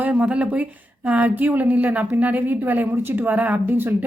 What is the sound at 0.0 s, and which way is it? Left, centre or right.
A woman's voice, right.